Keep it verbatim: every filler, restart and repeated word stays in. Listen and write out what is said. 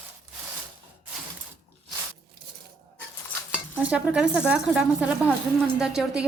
अशा प्रकारे सगळा खडा मसाला भाजून मंद आचेवरती.